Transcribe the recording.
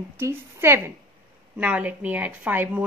27. Now let me add 5 more.